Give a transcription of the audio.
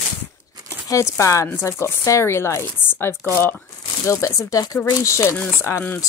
headbands, I've got fairy lights, I've got little bits of decorations and